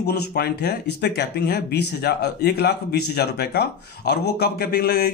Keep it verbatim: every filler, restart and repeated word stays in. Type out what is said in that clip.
Bonus point है, इस पे कैपिंग है बीस हजार, एक लाख बीस हजार रुपए का। और वो कब कैपिंग लगेगी?